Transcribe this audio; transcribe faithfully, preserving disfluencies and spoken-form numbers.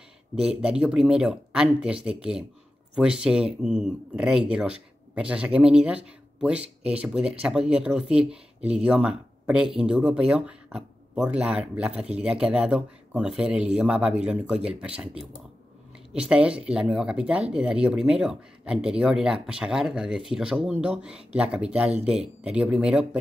De Darío primero, antes de que fuese mm, rey de los persas aqueménidas, pues eh, se, puede, se ha podido traducir el idioma pre-indoeuropeo por la, la facilidad que ha dado conocer el idioma babilónico y el persa antiguo. Esta es la nueva capital de Darío primero. La anterior era Pasagarda de Ciro segundo, la capital de Darío primero.